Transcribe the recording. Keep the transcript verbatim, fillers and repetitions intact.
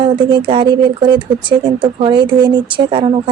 ওদিকে গাড়ি বের করে ধুচ্ছে, কিন্তু ঘরেই ধুয়ে নিচ্ছে, কারণ ওখানে।